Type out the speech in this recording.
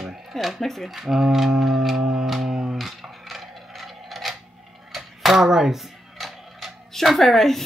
Yeah, Mexican. Fried rice. Shrimp fried rice.